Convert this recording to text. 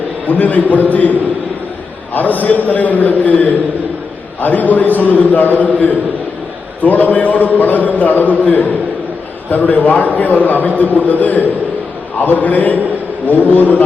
முன்னிலைப்படுத்தி அரசியல் தலைவர்களுக்கு அறிவுரை சொல்லுகின்ற அளவுக்கு, தோழமையோடு பழகுகின்ற அளவுக்கு தன்னுடைய வாழ்க்கையை அவர்கள் அமைத்துக் கொண்டது அவர்களே ஒவ்வொரு.